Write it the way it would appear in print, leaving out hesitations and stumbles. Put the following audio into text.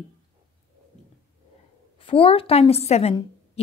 4 times 7.